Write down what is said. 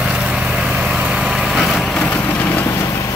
(no speech)